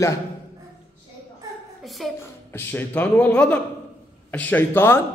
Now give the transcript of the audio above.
الشيطان. الشيطان والغضب. الشيطان.